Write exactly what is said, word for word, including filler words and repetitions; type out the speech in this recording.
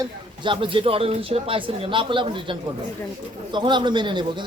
যে আপনি যেটা অর্ডার করেছেন সেটা পাইছেন কিনা, না পেলে আপনি রিটার্ন করবেন, তখন আমরা মেনে নেব। কিন্তু।